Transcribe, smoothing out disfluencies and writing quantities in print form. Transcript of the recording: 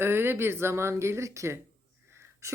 Öyle bir zaman gelir ki. Şu.